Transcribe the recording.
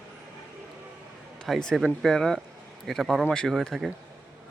থাই 7 পেয়ারা, এটা 12 মাসই হয়ে থাকে।